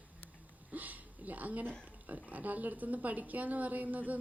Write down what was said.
ഇല്ല, അങ്ങനെ ഒരാളുടെ അടുത്തുനിന്ന് പഠിക്കുക എന്ന് പറയുന്നത്.